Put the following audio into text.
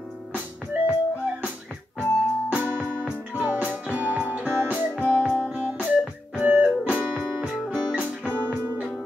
(no speech)